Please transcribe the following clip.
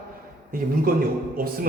이게 물건이 없으면.